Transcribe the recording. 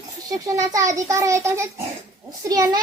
शिक्षणाचा अधिकार आहे. तसेच स्त्रियांना.